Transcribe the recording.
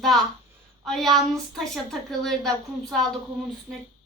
Da ayağınız taşa takılır da kumsalda kumun üstüne.